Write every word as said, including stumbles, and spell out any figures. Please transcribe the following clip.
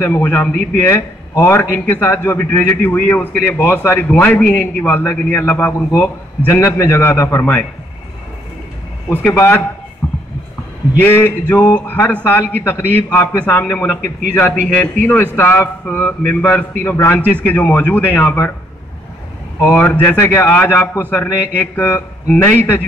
में खुश आमदीद भी है और इनके साथ जो अभी ट्रेजेडी हुई है उसके लिए बहुत सारी दुआएं भी हैं इनकी वालदा के लिए। अल्लाह पाक उनको जन्नत में जगह अता फरमाए। उसके बाद ये जो हर साल की तकरीब आपके सामने मुनक़िद की जाती है, तीनों स्टाफ मेंबर्स तीनों ब्रांचेस के जो मौजूद हैं यहाँ पर, और जैसा कि आज आपको सर ने एक नई तजवीज़।